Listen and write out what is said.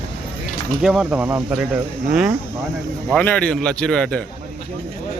ఇంకేమర్థం అన్న అంత రేటు? బాగానే అడిగాను 1,20,000 అంటే.